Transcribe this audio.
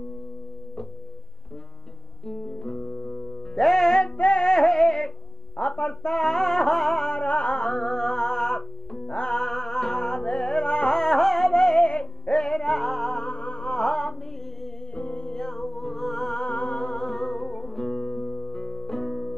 Que te apartara de la vera mía.